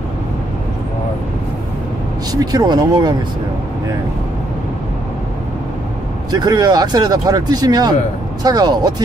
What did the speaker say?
12km가 넘어가고 있어요. 예. 지금 그리고 악셀에다 발을 떼시면 네. 차가 어떻게